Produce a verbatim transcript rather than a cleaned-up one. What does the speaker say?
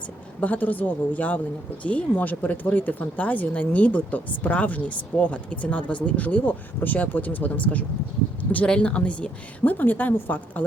Багаторазове уявлення події може перетворити фантазію на нібито справжній спогад, і це надважливо, про що я потім згодом скажу. Джерельна амнезія. Ми пам'ятаємо факт, але